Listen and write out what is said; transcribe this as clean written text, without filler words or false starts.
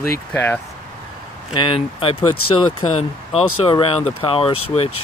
Leak path. And I put silicone also around the power switch.